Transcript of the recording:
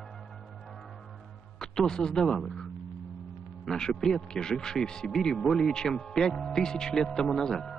Кто создавал их? Наши предки, жившие в Сибири более чем 5000 лет тому назад.